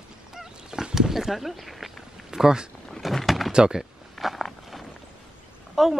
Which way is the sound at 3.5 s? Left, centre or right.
Right.